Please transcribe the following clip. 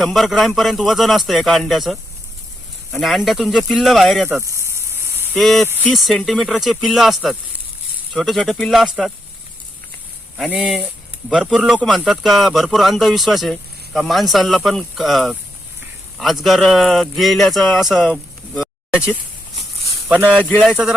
100 gram पर्यंत वजन असतं एका अंड्याचं. आणि अंड्यातून जे पिल्लं बाहेर येतात ते 30 सेंटीमीटरचे पिल्लं असतात, छोटे छोटे पिल्लं असतात. आणि भरपूर लोक म्हणतात का, भरपूर अंधविश्वास आहे का माणसांना पण अजगर गिळल्याचं असं, पण गिळायचं जर.